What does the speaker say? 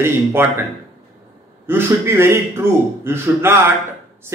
Very important. You should be very true. You should not